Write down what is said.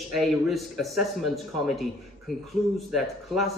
Risk Assessment Committee concludes that Class.